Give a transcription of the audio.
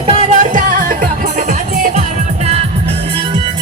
12টা, কখন বাজে 12টা।